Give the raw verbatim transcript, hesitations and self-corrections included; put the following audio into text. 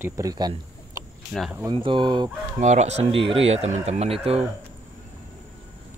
Diberikan. Nah, untuk ngorok sendiri ya teman-teman, itu.